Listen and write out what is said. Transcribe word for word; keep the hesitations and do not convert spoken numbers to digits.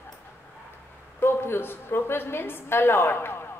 Profuse. Profuse means a lot.